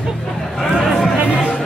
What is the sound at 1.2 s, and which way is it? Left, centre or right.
Music, right.